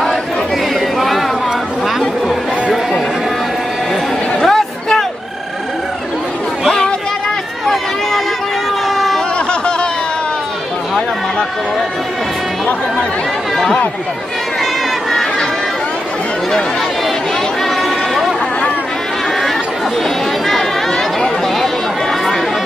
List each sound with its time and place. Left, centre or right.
0.7 s chatter: centre
2.2 s chatter: centre
4.4 s chatter: centre
7.6 s chatter: centre
8.8 s a sound: centre
9.5 s a sound: left